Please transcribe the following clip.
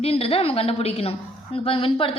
அப்படின்றத நம்ம கண்டுபிடிக்கணும். இங்கே வென் படத்தில்.